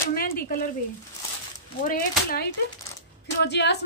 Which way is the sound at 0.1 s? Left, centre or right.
Left.